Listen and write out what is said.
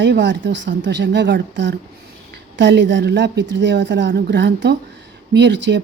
వారితో సంతోషంగా గడుపుతారు. తల్లిదండ్రుల, పితృదేవతల అనుగ్రహంతో మీరు.